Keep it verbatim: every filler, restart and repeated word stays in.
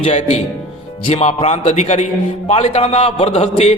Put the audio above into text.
યોજાઈ હતી, જેમાં પ્રાંત અધિકારી પાલિતાણાના વરદ હસ્તે.